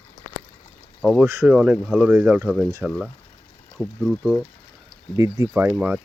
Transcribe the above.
অবশ্যই অনেক ভালো রেজাল্ট হবে ইনশাল্লাহ। খুব দ্রুত বৃদ্ধি পায় মাছ।